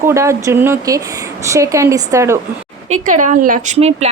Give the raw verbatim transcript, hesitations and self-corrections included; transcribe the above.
కూడా జున్నుకి shake hand ఇస్తాడు. ఇక్కడ లక్ష్మి ప్లాన్.